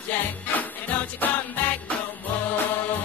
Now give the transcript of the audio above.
Jack, and don't you come back no more.